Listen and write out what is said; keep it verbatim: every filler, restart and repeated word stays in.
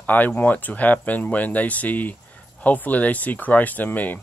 I want to happen when they see, hopefully they see Christ in me.